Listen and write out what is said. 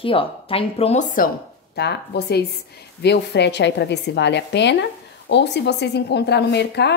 Aqui, ó, tá em promoção, tá? Vocês vê o frete aí pra ver se vale a pena, ou se vocês encontrar no mercado.